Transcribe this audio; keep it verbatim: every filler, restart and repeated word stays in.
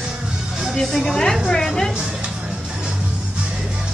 What do you think of that, Brandon?